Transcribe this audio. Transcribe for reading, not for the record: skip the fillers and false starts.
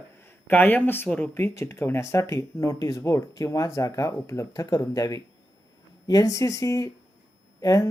कायमस्वरूपी चिटकवण्यासाठी notice board किंवा जागा उपलब्ध करून द्यावी. NCC.